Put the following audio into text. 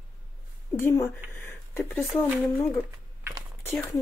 Дима, ты прислал мне много техники.